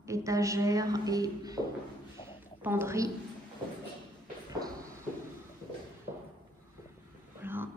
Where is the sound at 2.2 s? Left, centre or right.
Centre.